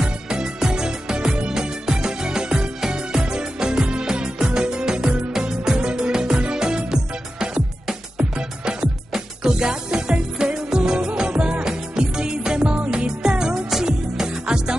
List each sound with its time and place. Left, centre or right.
0.0 s music: centre
9.1 s music: centre